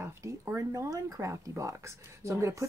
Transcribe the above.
Crafty or a non-crafty box. So I'm going to put